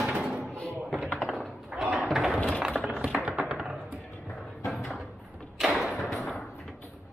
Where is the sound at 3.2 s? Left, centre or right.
Centre.